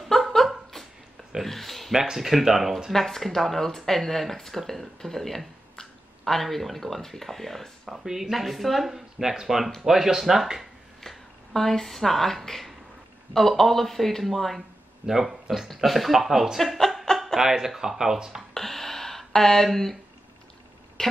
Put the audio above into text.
The Mexican Donald. Mexican Donald in the Mexico Pavilion. And I really want to go on Three Caballeros as well. Next one. Next one. What is your snack? My snack. Oh, all of food and wine. No, that's a cop out. That is a cop out. Can